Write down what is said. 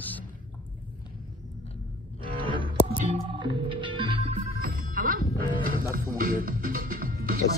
That's weird. That's